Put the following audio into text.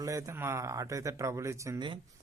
అయితే మా ఆటో అయితే ట్రబుల్ ఇచ్చింది.